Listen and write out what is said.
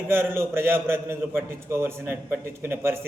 అధికారులు, ప్రజాప్రతినిధులు పట్టించుకునే పరిస్థితి.